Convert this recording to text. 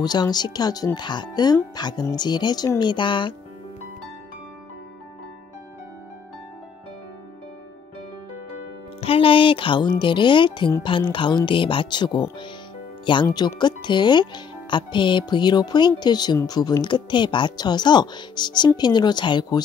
고정시켜준 다음 박음질 해줍니다. 칼라의 가운데를 등판 가운데에 맞추고 양쪽 끝을 앞에 V로 포인트 준 부분 끝에 맞춰서 시침핀으로 잘